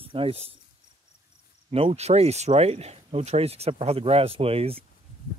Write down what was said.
Nice. No trace, right? No trace except for how the grass lays.